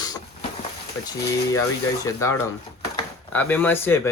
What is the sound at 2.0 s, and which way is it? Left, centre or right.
Speech, centre.